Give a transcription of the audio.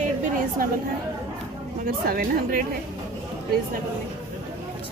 Rate भी reasonable है, मगर 700 है, रीज़नेबल नहीं।